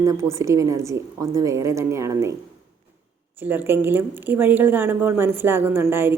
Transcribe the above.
Positive energy ഒന്ന് വേറെ തന്നെയാണെന്നേ. ചിലർക്കെങ്കിലും ഈ വഴികൾ കാണുമ്പോൾ മനസ്സിലാകുന്നുണ്ടായിരിക്കും.